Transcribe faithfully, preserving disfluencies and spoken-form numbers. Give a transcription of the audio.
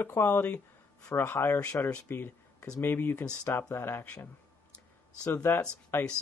Quality for a higher shutter speed, because maybe you can stop that action. So that's I S O.